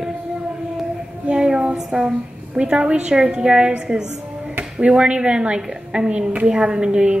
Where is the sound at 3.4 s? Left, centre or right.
Right.